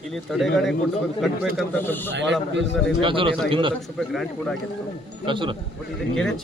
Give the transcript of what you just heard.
ಇಲ್ಲಿ ತಡೆಗೋಡೆ ಕೊಟ್ಟು ಕಟ್ಟಬೇಕಂತಕ್ಕಂಥದ್ದು ಬಹಳ ಮೊದಲಿಂದಲೇ ಇದೆ. ಮೊನ್ನೆ 50 ಲಕ್ಷ ರೂಪಾಯಿ ಗ್ರಾಂಟ್ ಕೂಡ ಆಗಿತ್ತು. ಬಟ್ ಇದು ಕೆರೆ.